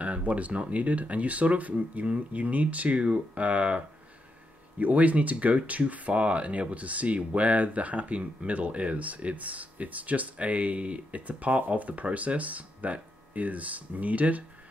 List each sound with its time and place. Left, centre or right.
0.0 s speech: right